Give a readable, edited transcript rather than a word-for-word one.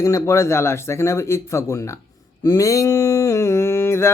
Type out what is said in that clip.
এখানে পরে জাল আসছে, এখানে হবে ইকফা গুন্না। মিন।